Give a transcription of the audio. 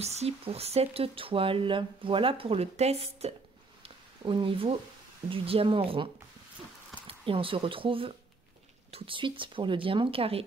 Pour cette toile. Voilà pour le test au niveau du diamant rond. Et on se retrouve tout de suite pour le diamant carré.